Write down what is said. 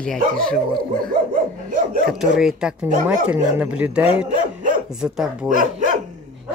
Взгляде животных, которые так внимательно наблюдают за тобой.